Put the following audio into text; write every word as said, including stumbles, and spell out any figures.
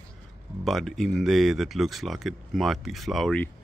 bud in there that looks like it might be flowery.